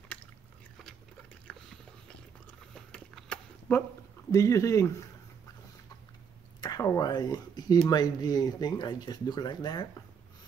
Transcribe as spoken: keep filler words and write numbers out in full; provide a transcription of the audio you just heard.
But did you see how I he made the thing? I just do like that.